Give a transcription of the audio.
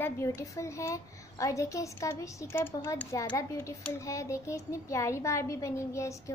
Beautiful है। और देखिए इसका भी स्टिकर बहुत ज़्यादा ब्यूटीफुल है। देखिए इतनी प्यारी बारबी बनी हुई है इसके।